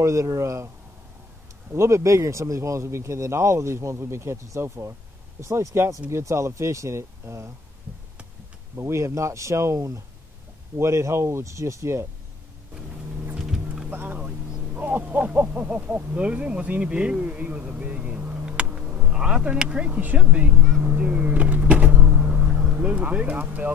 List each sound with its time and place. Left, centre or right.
0.0 s speech: right
1.7 s speech: right
6.0 s speech: right
8.7 s speech: right
13.4 s boat: centre
13.8 s speech: right
18.7 s vehicle: right
19.0 s speech: centre
20.8 s vehicle: right